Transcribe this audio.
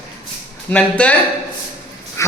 नंतर.